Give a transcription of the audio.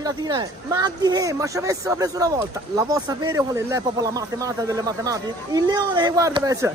Gelatina è. Ma di che? Ma ci avessero preso una volta. La vuoi sapere qual è lei proprio la matematica delle matematiche? Il leone che guarda verso.